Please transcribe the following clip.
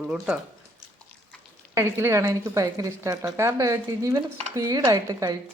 കേട്ടോ. കഴിക്കൽ കാണാൻ എനിക്ക് ഭയങ്കര ഇഷ്ടമാണ് കേട്ടോ. കാരണം വെച്ച് കഴിഞ്ഞാൽ ഇവൻ സ്പീഡായിട്ട് കഴിച്ച്.